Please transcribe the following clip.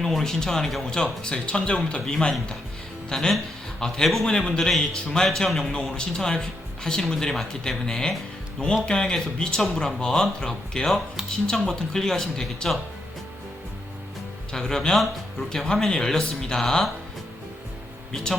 영농으로 신청하는 경우죠. 그래서 1000제곱미터 미만입니다. 일단은 대부분의 분들은 이 주말 체험 영농으로 신청하시는 분들이 많기 때문에 농업경영에서 미첨부로 한번 들어가 볼게요. 신청 버튼 클릭하시면 되겠죠. 자, 그러면 이렇게 화면이 열렸습니다. 미첨.